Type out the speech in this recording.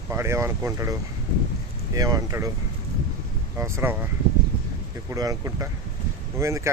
వాడు ఏమనుకుంటాడు, ఏమంటాడు, అవసరమా ఇప్పుడు అనుకుంటా. నువ్వెందుకు?